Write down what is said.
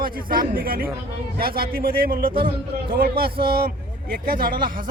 नावाची जात निघाली. त्या जातीमध्ये म्हणलं तर जवळपास एका झाडाला 1000.